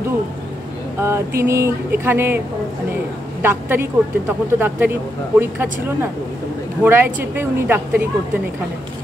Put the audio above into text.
তিনি এখানে মানে ডাক্তারি করতেন, তখন তো ডাক্তারি পরীক্ষা ছিল না, ঘোড়ায় চেপে উনি ডাক্তারি করতেন এখানে।